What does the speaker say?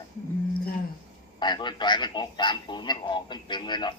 ค่ะ ไปเพิ่นไปมัน 630 มันออกเต็มๆ เลยเนาะ